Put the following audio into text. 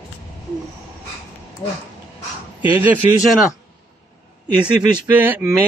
ये जो फिश है ना, इसी फिश पे मैं।